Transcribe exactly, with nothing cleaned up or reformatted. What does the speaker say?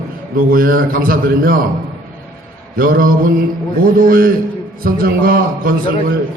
노고에 감사드리며 여러분 모두의 선정과 건승을.